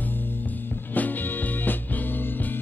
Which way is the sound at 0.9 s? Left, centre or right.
Left.